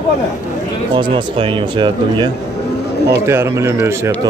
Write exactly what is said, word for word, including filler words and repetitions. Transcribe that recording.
Ozmoz qo'yinga o'xshayapti unga. Olti yarim million berishyapti.